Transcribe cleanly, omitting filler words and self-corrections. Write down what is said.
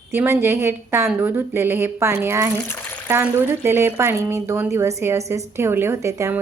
ती म्हणजे हे तांदूळ धुतलेले हे पाणी आहे. तांदूळ धुतलेले हे पाणी मी 2 दिवस हे असेच ठेवले होते, त्यामुळे.